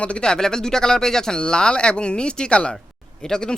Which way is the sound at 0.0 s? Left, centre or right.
Centre.